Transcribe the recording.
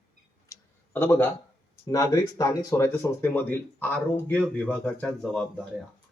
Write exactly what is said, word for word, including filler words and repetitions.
आता बघा, नागरिक स्थानिक स्वराज्य संस्थेमधील आरोग्य विभागाच्या जबाबदाऱ्या.